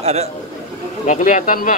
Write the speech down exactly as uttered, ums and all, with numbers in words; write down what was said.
Ada. Nggak kelihatan, Mbak.